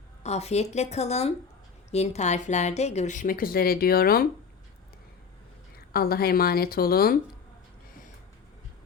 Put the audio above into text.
Afiyetle kalın. Yeni tariflerde görüşmek üzere diyorum. Allah'a emanet olun.